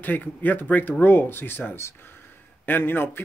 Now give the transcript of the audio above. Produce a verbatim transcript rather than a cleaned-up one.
Take, you have to break the rules, he says. And, you know, people.